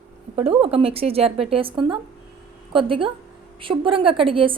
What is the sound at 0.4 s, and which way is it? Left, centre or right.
A woman's voice, right.